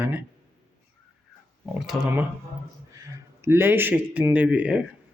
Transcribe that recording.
Yani ortalama L şeklinde bir ev.